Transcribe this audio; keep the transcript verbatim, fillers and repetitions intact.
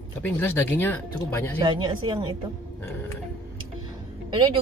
Tapi yang jelas dagingnya cukup banyak sih. Banyak sih yang itu. Nah. Ini juga.